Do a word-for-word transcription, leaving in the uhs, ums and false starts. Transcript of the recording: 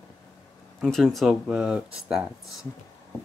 In terms of uh, stats.